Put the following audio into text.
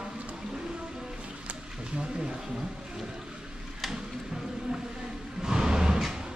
조심하세요, 혹시나.